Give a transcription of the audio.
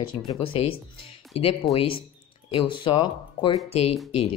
Certinho pra vocês. E depois eu só cortei ele.